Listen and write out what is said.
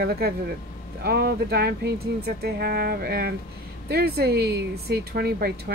I look at all the diamond paintings that they have, and there's a, say, 20 by 20.